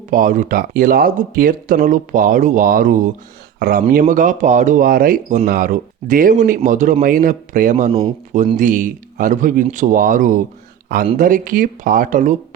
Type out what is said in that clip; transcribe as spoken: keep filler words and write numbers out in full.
పాడుట. ఇలాగు కీర్తనలు పాడువారు రమ్యముగా పాడువారై ఉన్నారు. దేవుని మధురమైన ప్రేమను పొంది అనుభవించువారు అందరికీ పాటలు.